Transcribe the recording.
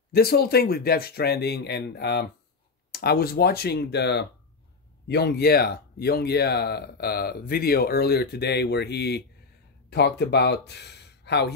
This whole thing with Death Stranding, and I was watching the YongYea video earlier today where he talked about how